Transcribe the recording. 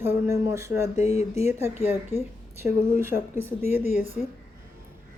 ধরনের মশলা দিয়ে থাকি আর কি, সেগুলোই সব কিছু দিয়ে দিয়েছি।